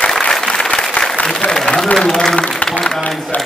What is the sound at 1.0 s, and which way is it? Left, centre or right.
Applause, left.